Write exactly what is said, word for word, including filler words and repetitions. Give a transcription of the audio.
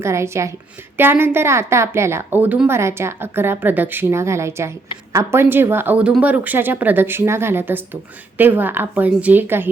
करायचे आहे. त्यानंतर आता आपल्याला औदुंबराच्या अकरा प्रदक्षिणा घालायच्या आहे. आपण जेव्हा औदुंबर वृक्षाच्या प्रदक्षिणा घालत असतो तेव्हा आपण जे काही.